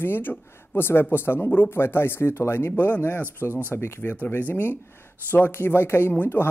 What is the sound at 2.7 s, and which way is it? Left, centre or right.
Speech, left.